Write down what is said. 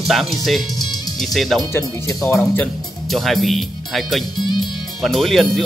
8 IC, IC đóng chân và IC to đóng chân cho hai vỉ, hai kênh, và nối liền giữa.